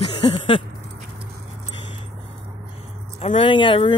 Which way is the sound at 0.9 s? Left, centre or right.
Right.